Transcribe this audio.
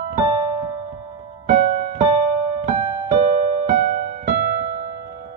(no speech)